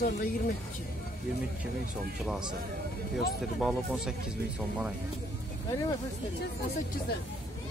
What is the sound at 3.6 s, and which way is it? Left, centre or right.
Speech, centre.